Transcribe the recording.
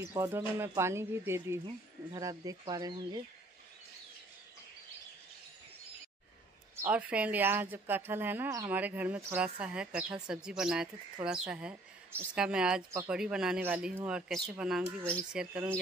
पौधों में मैं पानी भी दे दी हूँ, उधर आप देख पा रहे होंगे। और फ्रेंड यहाँ जो कटहल है ना, हमारे घर में थोड़ा सा है, कटहल सब्जी बनाए थे तो थोड़ा सा है, उसका मैं आज पकौड़ी बनाने वाली हूँ और कैसे बनाऊँगी वही शेयर करूँगी।